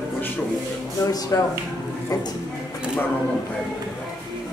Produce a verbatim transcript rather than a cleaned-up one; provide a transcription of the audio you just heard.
Ɔnhyira mo. Na ɔnhyira wo. Ɔma no ɔmmɔ mpaeɛ.